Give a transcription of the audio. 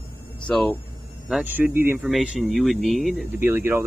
So that should be the information you would need to be able to get all